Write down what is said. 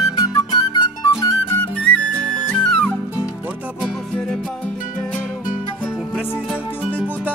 Importa poco si eres pandillero, un presidente, un diputado.